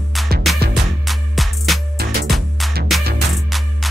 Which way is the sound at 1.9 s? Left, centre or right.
Right.